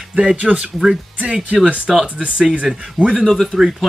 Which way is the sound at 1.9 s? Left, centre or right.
Centre.